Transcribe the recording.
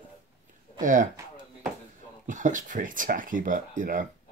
Yeah, looks pretty tacky, but you know.